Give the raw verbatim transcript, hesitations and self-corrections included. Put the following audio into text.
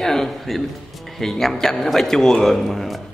Thì, thì ngâm chanh nó phải chua rồi mà.